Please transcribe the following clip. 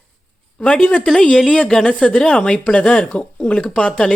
வடிவத்தில் எளிய கனசதுர அமைப்பில் தான் இருக்கும். உங்களுக்கு பார்த்தாலே.